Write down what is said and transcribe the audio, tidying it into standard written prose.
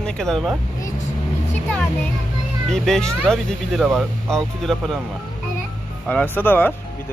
Ne kadar var? 3, 2 tane. Bir 5 lira bir de 1 lira var. 6 lira param var. Evet. Aras'ta da var. Bir.